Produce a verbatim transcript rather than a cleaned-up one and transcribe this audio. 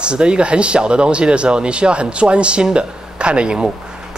指的一个很小的东西的时候，你需要很专心的看着荧幕。